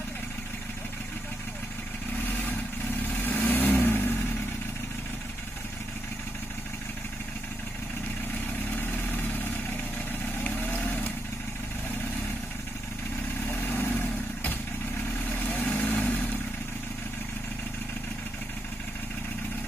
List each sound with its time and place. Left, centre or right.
3.2 s vehicle: left
10.4 s vehicle: left
13.5 s vehicle: left